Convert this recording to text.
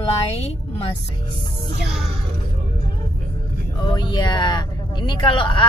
Mulai masuk. Oh iya, ini kalau